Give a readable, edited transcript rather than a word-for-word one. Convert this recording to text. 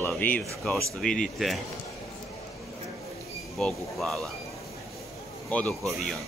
Aviv, kao što vidite, Bogu hvala. Odoh u avion.